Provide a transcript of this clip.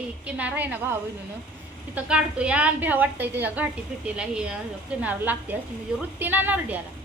किनार आहे ना भाऊ बहिणीनं, तिथं काढतो या आणि भ्या वाटतंय त्याच्या घाटी फिटीला. हे किनार लागते अशी, म्हणजे वृत्ती ना नरड्याला.